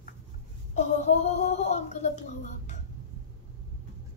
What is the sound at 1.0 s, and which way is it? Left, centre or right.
Speech, left.